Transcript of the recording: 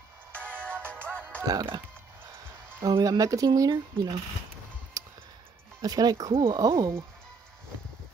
Okay. Oh, we got Mecha Team Leader, you know. That's kind of cool. Oh.